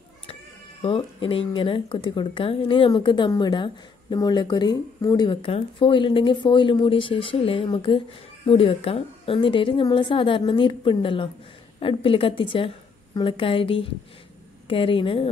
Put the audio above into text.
അപ്പോൾ ഇനി ഇങ്ങനെ കൊത്തി കൊടുക്കാം. ഇനി നമുക്ക് ദമ്മിടാം. ഇതിന് മുകളിലേക്കൊരു മൂടി വെക്കാം. ഫോയിലുണ്ടെങ്കിൽ ഫോയിൽ മൂടിയ ശേഷം ഇല്ലേ നമുക്ക് മൂടി വെക്കാം. എന്നിട്ട് നമ്മൾ സാധാരണ നെരുപ്പുണ്ടല്ലോ അടുപ്പിൽ കത്തിച്ച നമ്മൾ കരീനെ.